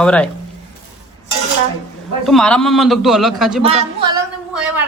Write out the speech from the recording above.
ખવરાય. તું મારા મનમાં તો તું અલગ ખાજે બકા. હું અલગ ને હું.